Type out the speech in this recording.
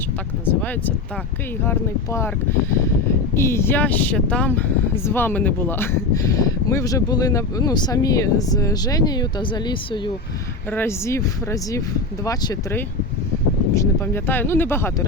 Що так називається, такий гарний парк. І я ще там з вами не була. Ми вже були ну, самі з Женєю та з Алісою разів два чи три. Вже не пам'ятаю, ну, небагато.